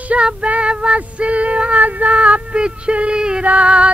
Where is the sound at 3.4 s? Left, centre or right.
Right.